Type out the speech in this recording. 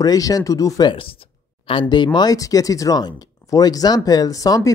Operation to do first, and they might get it wrong. For example, some people